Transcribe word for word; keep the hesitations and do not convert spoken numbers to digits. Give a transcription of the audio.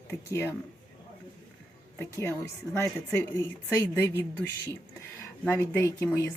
Таке, таке ось, знаєте, це, це йде від душі. Навіть деякі мої.